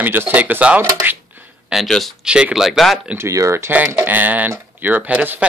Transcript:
Let me just take this out and just shake it like that into your tank, and your pet is fed.